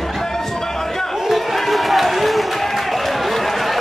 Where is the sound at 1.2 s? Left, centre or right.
Centre.